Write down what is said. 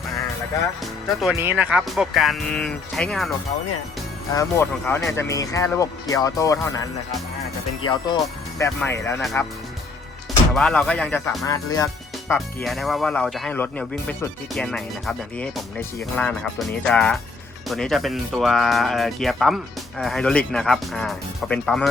แล้วก็เจ้าตัวนี้นะครับระบบการใช้งานของเขาเนี่ยโหมดของเขาเนี่ยจะมีแค่ระบบเกียร์ออโต้เท่านั้นนะครับจะเป็นเกียร์ออโต้แบบใหม่แล้วนะครับ แต่ว่าเราก็ยังจะสามารถเลือกปรับเกียร์ได้ว่าเราจะให้รถเนี่ยวิ่งไปสุดที่เกียร์ไหนนะครับ อย่างที่ผมได้ชี้ข้างล่างนะครับ ตัวนี้จะเป็นตัวเกียร์ปั๊มไฮดรอลิกนะครับพอเป็นปั๊ม